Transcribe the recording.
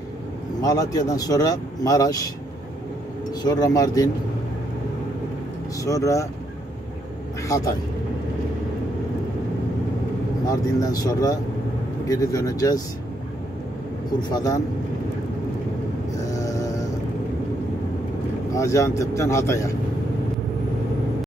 Malatya'dan sonra Maraş, sonra Mardin, sonra Hatay. Mardin'den sonra geri döneceğiz. Urfa'dan, Gaziantep'ten Hatay'a.